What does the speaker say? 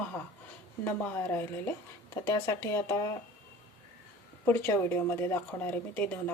नमः राहिलेले, तर त्यासाठी आता पुढच्या व्हिडिओमध्ये दाखवणार आहे मी ते दोन.